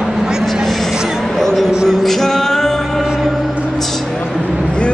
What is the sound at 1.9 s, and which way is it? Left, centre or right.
Music, centre.